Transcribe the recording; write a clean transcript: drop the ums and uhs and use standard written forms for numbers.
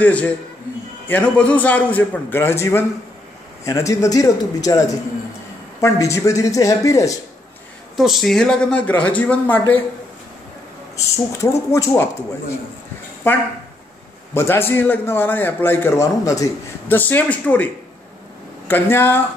જે છે એનું બધું સારું છે, પણ ગ્રહ જીવન એનાથી નથી રહેતું બિચારાથી, પણ બીજી બધી રીતે હેપી રહે છે. તો સિંહ લગ્ન ગ્રહ જીવન માટે સુખ થોડુંક ઓછું આપતું હોય છે, પણ બધા સિંહ લગ્નવાળાને એપ્લાય કરવાનું નથી. The same story કન્યા.